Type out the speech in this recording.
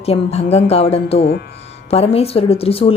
భంగం కావడంతో పరమేశ్వరుడు త్రిశూల.